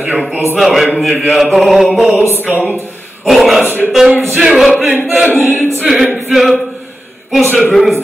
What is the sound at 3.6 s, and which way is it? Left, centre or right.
Speech, right.